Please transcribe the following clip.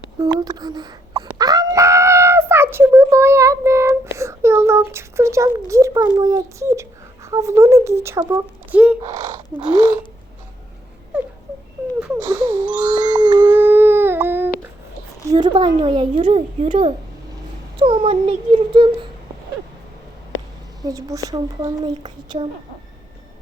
Ne oldu bana? Anne, saçımı boyadım. Ay Allah'ım, çıldıracağım. Gir banyoya gir. Havlunu giy çabuk. Giy. Giy. Yürü banyoya, yürü yürü. Tamam anne, girdim. Mecbur şampuanla yıkayacağım.